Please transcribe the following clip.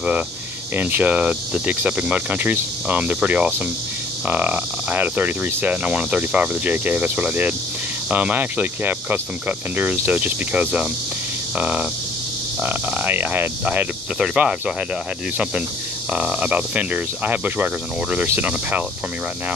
Inch the Dick's Epic Mud Countries. They're pretty awesome. I had a 33 set and I wanted a 35 for the JK. That's what I did. I actually have custom cut fenders just because I had the 35, so I had to do something about the fenders. I have Bushwackers in order. They're sitting on a pallet for me right now.